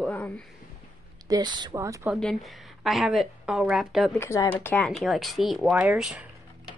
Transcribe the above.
This while it's plugged in. I have it all wrapped up because I have a cat and he likes to eat wires.